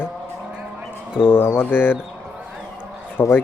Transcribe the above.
তো আমাদের সবাই।